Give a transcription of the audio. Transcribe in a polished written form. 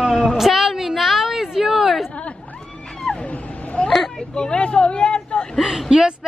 Tell me now is yours. Con eso abierto. You